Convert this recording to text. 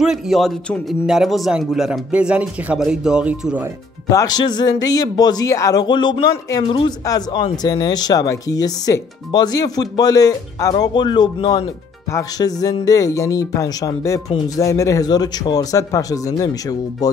یادتون نره و زنگولرم بزنید که خبرهای داغی تو راهه. پخش زنده بازی عراق و لبنان امروز از آنتن شبکه 3. بازی فوتبال عراق و لبنان پخش زنده، یعنی پنجشنبه 15 مهر 1400 پخش زنده می‌شه و.